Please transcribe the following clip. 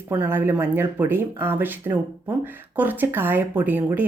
Spoon അളവിൽ മഞ്ഞൾപ്പൊടിയും ആവശ്യത്തിന് ഉപ്പും കുറച്ച് കായപ്പൊടിയും കൂടി.